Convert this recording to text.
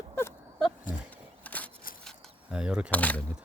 예. 이렇게 하면 됩니다.